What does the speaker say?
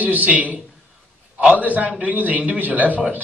You see, all this I am doing is an individual effort.